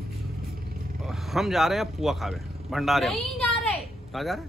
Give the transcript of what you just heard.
हम जा रहे हैं पुआ खावे भंडारे। नहीं जा रहे। कहाँ जा रहे?